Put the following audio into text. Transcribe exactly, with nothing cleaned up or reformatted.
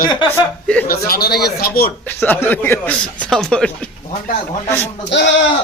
ওটা শাটারিং এর support. Support. ঘন্টা ঘন্টা পনেরো।